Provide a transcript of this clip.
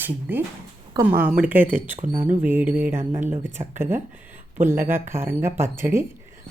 ఒక మామిడికాయ తెచ్చుకున్నాను. వేడి వేడి అన్నంలోకి చక్కగా పుల్లగా కారంగా పచ్చడి.